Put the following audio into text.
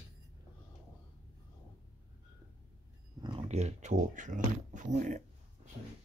I'll get a torch, I think, for you.